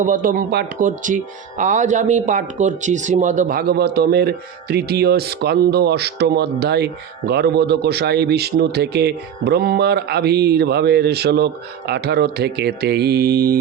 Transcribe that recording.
ভাগবতম পাঠ করছি। আজ আমি পাঠ করছি শ্রীমদ্ ভাগবতমের তৃতীয় স্কন্ধ অষ্টম অধ্যায়, গর্ভোদকশায়ী বিষ্ণু থেকে ব্রহ্মার আবির্ভাবের শ্লোক 18 থেকে 23।